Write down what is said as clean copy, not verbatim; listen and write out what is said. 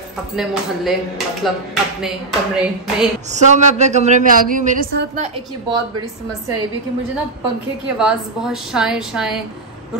अपने मोहल्ले, मतलब अपने कमरे में। सो मैं अपने कमरे में आ गई हूँ। मेरे साथ ना एक ये बहुत बड़ी समस्या ये भी कि मुझे ना पंखे की आवाज़ बहुत शाएं शाएं।